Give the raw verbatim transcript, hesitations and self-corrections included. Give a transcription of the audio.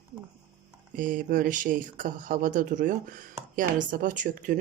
E, böyle şey havada duruyor. Yarın sabah çöktüğünü.